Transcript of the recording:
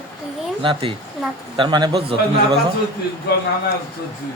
তিন। নাতি। নাতি। তার মানে বুঝছো তুমি যে বলছো? নানা।